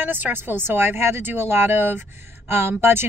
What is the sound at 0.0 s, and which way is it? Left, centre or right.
Speech, right.